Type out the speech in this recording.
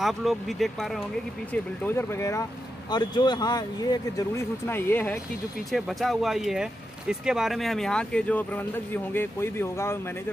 आप लोग भी देख पा रहे होंगे कि पीछे बुलडोजर वगैरह, और जो हाँ ये एक ज़रूरी सूचना ये है कि जो पीछे बचा हुआ ये है, इसके बारे में हम यहाँ के जो प्रबंधक जी होंगे, कोई भी होगा और मैनेजर।